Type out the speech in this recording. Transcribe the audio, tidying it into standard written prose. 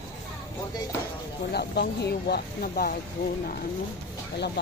Wala bang hiwa na bago na ano? Kalabasa.